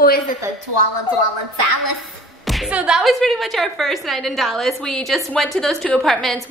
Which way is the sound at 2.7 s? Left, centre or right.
Centre.